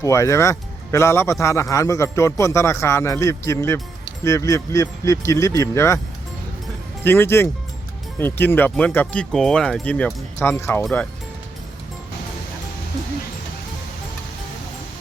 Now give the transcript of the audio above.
ป่วยใช่ไหมเวลารับประทานอาหารเหมือนกับโจรปล้นธนาคารนะรีบกินรีบรีบรีบรีบรีบกินรีบอิ่มใช่ไหม จริงไม่จริง นี่กินแบบเหมือนกับกี้โก้นะกินแบบชันเข่าด้วย